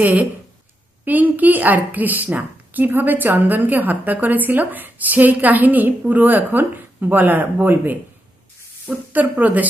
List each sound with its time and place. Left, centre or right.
0.0 s a woman's voice: right
9.1 s a woman's voice: right